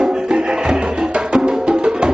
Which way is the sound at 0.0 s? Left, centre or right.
Right.